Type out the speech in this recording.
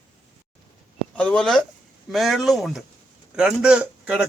അതുപോലെ മേളിലും ഉണ്ട്. രണ്ട് കിടക്ക.